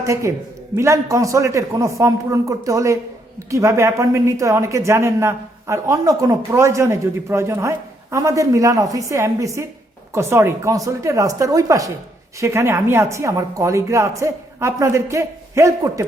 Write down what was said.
থেকে মিলান কনসুলেটের কোনো ফর্ম পূরণ করতে হলে কিভাবে অ্যাপয়েন্টমেন্ট নিতে হয় অনেকে জানেন না। আর অন্য কোনো প্রয়োজনে যদি প্রয়োজন হয়, আমাদের মিলান অফিসে এমবিসির কনসুলেটের রাস্তার ওই পাশে, সেখানে আমি আছি, আমার কলিগরা আছে, আপনাদেরকে হেল্প করতে।